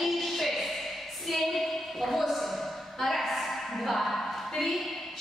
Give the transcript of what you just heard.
6, 7, 8. Раз, два, три.